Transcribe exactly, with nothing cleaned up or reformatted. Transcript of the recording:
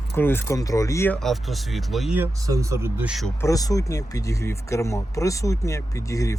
Круїз-контроль є, автосвітло є, сенсори дощу присутні, підігрів керма присутнє, підігрів.